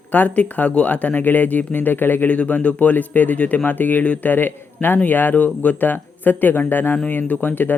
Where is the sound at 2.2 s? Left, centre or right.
Left.